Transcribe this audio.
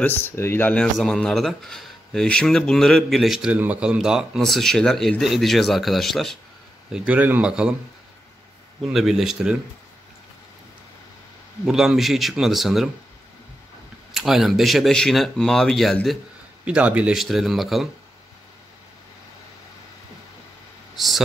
İlerleyen zamanlarda. Şimdi bunları birleştirelim bakalım, daha nasıl şeyler elde edeceğiz arkadaşlar. Görelim bakalım. Bunu da birleştirelim. Buradan bir şey çıkmadı sanırım. Aynen 5'e 5 yine mavi geldi. Bir daha birleştirelim bakalım.